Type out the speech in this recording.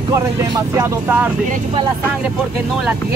Corres demasiado tarde. Quiere chupar la sangre porque no la tiene.